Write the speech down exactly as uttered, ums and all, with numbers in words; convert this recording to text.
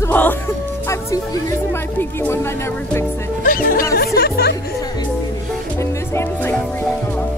Well, I have two fingers in my pinky one that never fixed it. I was too excited to start ice skating. And this hand is like freezing off.